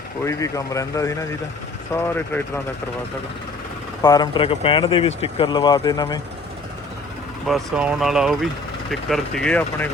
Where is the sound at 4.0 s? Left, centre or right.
Centre.